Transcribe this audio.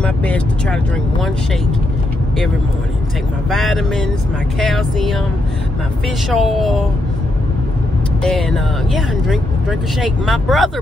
My best to try to drink one shake every morning. Take my vitamins, my calcium, my fish oil, and yeah, and drink a shake. My brother